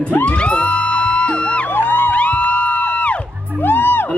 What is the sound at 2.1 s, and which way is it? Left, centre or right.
Music, left.